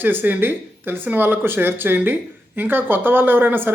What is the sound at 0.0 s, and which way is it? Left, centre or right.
Speech, right.